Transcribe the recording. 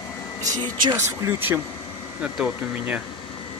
Сейчас включим. Это вот у меня.